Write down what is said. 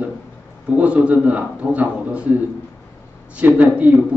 不过说真的啦，通常我都是现在第一个步。